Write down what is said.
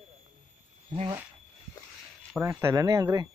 Ini, Pak. Kurang dalane yang kere.